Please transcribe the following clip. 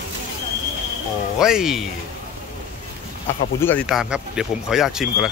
โอ้ย ขอบคุณทุกการติดตามครับเดี๋ยวผมขออนุญาตชิมก่อนละ